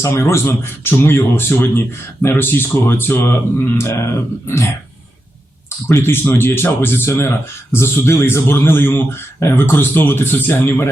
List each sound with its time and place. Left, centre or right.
0.0 s speech: left
5.9 s speech: left